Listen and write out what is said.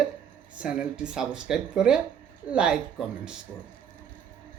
চ্যানেলটি সাবস্ক্রাইব করে like comments করুন।